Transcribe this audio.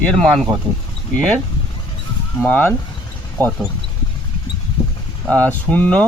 এর মান কত? এর মান কত? 0।